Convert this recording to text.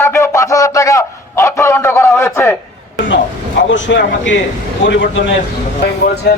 তাকেও 5,000 টাকা অর্থদণ্ড করা হয়েছে। জন্য অবশ্যই আমাকে পরিবর্তনের করেছেন।